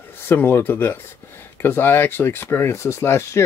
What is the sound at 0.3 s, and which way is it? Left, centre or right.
Speech, left.